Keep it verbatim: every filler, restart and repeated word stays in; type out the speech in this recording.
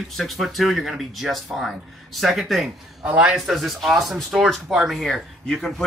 Six foot two, you're gonna be just fine. Second thing, Alliance does this awesome storage compartment here. You can put